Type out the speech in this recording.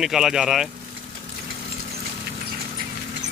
निकाला जा रहा है।